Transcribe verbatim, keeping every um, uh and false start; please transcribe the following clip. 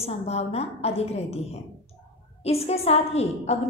संभावना अधिक रहती है। इसके साथ ही अग्नि।